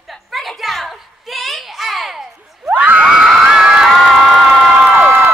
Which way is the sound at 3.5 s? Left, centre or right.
Centre.